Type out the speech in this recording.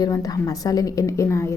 ಇರುವಂತಹ ಮಸಾಲೆ.